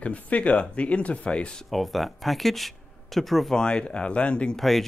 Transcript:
Configure the interface of that package to provide our landing page.